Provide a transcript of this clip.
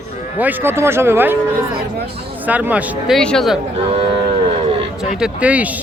বয়স কত মাস হবে ভাই? 4 মাস। 23,000। আচ্ছা, এটা 23।